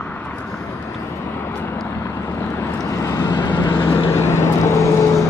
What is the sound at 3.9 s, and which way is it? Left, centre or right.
Vehicle, left.